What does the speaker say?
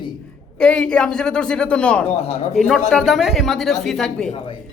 এই আমি যেটা ধরছি এটা তো নর। নর, হ্যাঁ, নর। এই নটটার দামে এই মাদিটা ফ্রি থাকবে। হ্যাঁ ভাই।